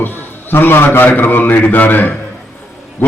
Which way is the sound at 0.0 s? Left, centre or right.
Left.